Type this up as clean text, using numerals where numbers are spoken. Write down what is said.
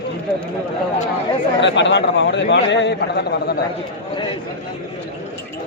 పడదంటారా? బాగుంటుంది, బాగుంటుంది. పడదంట, పడదంట.